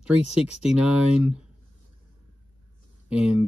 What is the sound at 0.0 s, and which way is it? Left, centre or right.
Speech, centre.